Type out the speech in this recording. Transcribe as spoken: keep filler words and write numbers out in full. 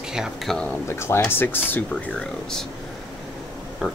Capcom, the classic superheroes. Or